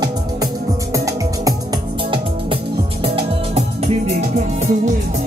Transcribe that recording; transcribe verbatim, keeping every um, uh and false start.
Cindy comes to win.